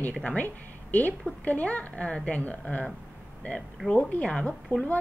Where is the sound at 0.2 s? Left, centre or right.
Left.